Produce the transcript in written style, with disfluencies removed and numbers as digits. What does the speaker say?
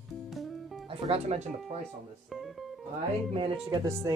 I forgot to mention the price on this thing. I managed to get this thing.